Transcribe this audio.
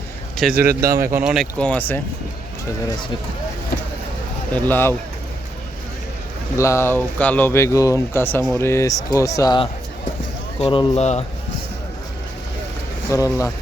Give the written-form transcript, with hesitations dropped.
খেজুরের দাম এখন অনেক কম আছে। খেজুর আছে, লাউ, লাউ, কালো বেগুন, কাঁচামরিচ, কোসা, করলা, করলা।